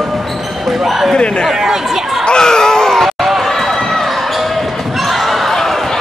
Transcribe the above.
Get in there. Please, yes. Oh!